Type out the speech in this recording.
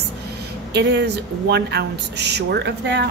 It is 1 ounce short of that.